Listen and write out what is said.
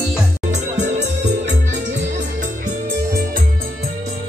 Adella.